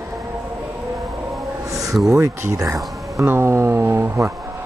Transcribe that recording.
すごい木だよ。ほら。